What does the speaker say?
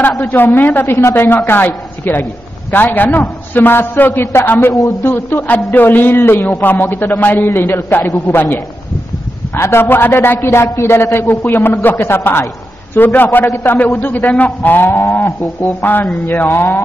Arab tu come, tapi keno tengok kait sikit lagi. Kait gano? Semaso kito ambik wuduk tu ado liling, upamo kito dok main liling, dok lekak di kuku panje. Ataupun ado daki-daki dale tahi kuku yang menegoh ke sapak air. Sudoh pado kito ambik wuduk, kito tengok, oh, kuku panje, oh,